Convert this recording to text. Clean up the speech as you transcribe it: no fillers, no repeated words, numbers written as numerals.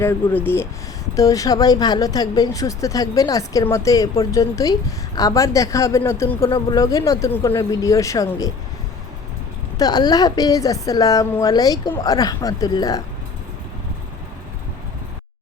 গুঁড়ো দিয়ে। তো সবাই ভালো থাকবেন, সুস্থ থাকবেন। আজকের মতো এ পর্যন্তই। আবার দেখা হবে নতুন কোনো ব্লগে, নতুন কোনো ভিডিওর সঙ্গে। তো আল্লাহ হাফেজ। আসসালামু আলাইকুম আ রহমতুল্লাহ।